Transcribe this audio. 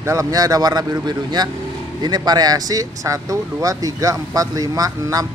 Dalamnya ada warna biru-birunya. Ini variasi 1, 2, 3, 4, 5, 6,